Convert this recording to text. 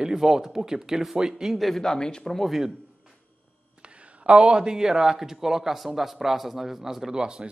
Ele volta. Por quê? Porque ele foi indevidamente promovido. A ordem hierárquica de colocação das praças nas graduações.